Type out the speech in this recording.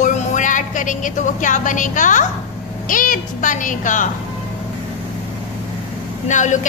4 more add करेंगे तो वो क्या बनेगा? 8 बनेगा। Now look.